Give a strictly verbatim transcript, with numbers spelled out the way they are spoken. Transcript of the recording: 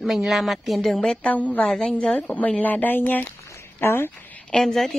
Mình là mặt tiền đường bê tông và ranh giới của mình là đây nha. Đó, em giới thiệu.